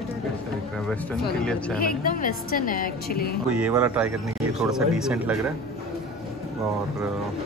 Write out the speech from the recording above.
Western के लिए अच्छा है। ये एकदम वेस्टर्न है एक्चुअली। तो ये वाला ट्राई करने के लिए थोड़ा सा डिसेंट लग रहा है और।